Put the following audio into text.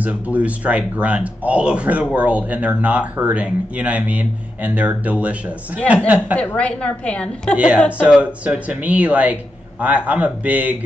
Of Bluestripe grunt all over the world, and they're not hurting, you know what I mean? And they're delicious. Yeah, they fit right in our pan. Yeah, so to me, like, I'm a big